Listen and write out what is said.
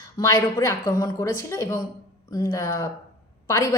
মায়ের ওপরে আক্রমণ করেছিল এবং পারিবারিক।